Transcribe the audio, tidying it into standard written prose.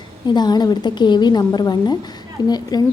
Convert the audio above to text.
ഇതാണ് ഇവിടുത്തെ KV number 1. പിന്നെ രണ്ട്.